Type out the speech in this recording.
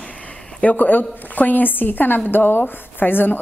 Eu conheci canabidiol faz ano.